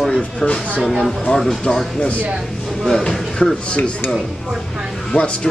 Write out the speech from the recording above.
Of Kurtz and the Heart of Darkness. That Kurtz is the Western.